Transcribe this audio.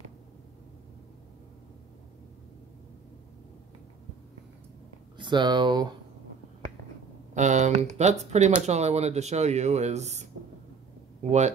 So that's pretty much all I wanted to show you is what